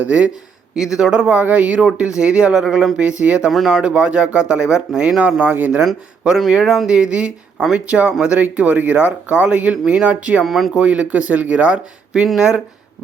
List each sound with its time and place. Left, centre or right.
0.0 s speech: right
0.8 s speech: centre
1.3 s speech: right; by 2.9 s centre
3.0 s speech: right
3.5 s speech: centre
3.8 s speech: centre
6.2 s speech: centre
10.4 s speech: centre
10.8 s speech: right